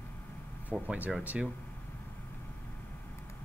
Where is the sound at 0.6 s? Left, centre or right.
Right.